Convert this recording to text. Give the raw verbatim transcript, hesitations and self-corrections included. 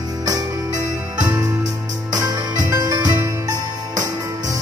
(no speech)